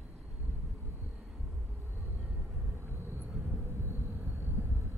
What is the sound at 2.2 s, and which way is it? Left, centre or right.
Vehicle, right.